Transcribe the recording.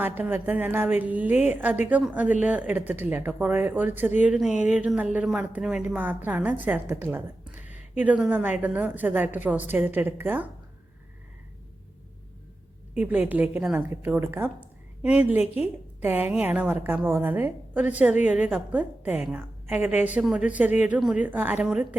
മാറ്റം വരുത്താൻ ഞാൻ ആ വലിയ അധികം അതിൽ എടുത്തിട്ടില്ല കേട്ടോ. കുറേ ഒരു ചെറിയൊരു നേരിയൊരു നല്ലൊരു മണത്തിന് വേണ്ടി മാത്രമാണ് ചേർത്തിട്ടുള്ളത്. ഇതൊന്ന് നന്നായിട്ടൊന്ന് ചെറുതായിട്ട് റോസ്റ്റ് ചെയ്തിട്ടെടുക്കുക. ഈ പ്ലേറ്റിലേക്ക് തന്നെ നമുക്ക് ഇട്ട് കൊടുക്കാം. ഇനി ഇതിലേക്ക് തേങ്ങയാണ് വറുക്കാൻ പോകുന്നത്. ഒരു ചെറിയൊരു കപ്പ് തേങ്ങ, ഏകദേശം ഒരു ചെറിയൊരു മുറി, അരമുറി.